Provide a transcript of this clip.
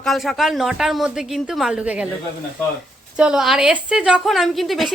সকাল সকাল 9টার মধ্যে কিন্তু মাল ঢুকে গেল। চলো, আর এসছে যখন আমি কিন্তু বেশি।